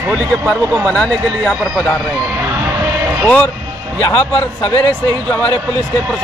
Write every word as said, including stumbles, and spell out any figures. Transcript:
होली के पर्व को मनाने के लिए यहाँ पर पधार रहे हैं और यहाँ पर सवेरे से ही जो हमारे पुलिस के।